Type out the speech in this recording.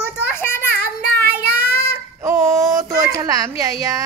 ตัวฉลามได้นะ โอ้ตัวฉลามใหญ่